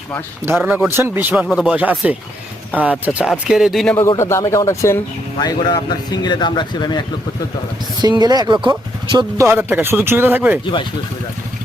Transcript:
মাস। ধারণা করছেন 20 মাস মতো বয়স আছে। আচ্ছা আচ্ছা, আজকের এই 2 নম্বর গরুটার দামে কেমন রাখছেন? ভাই, গোড়া আপনার সিঙ্গেলের দাম রাখছি ভাই আমি 1,14,000। সিঙ্গেলে 1,14,000 টাকা। সুযোগ সুবিধা থাকবে? জি ভাই, সুযোগ সুবিধা আছে।